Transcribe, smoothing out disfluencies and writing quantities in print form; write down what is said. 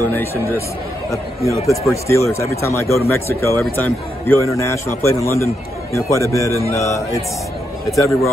Nation, just the Pittsburgh Steelers. Every time I go to Mexico, every time you go international, I played in London, quite a bit, and it's everywhere.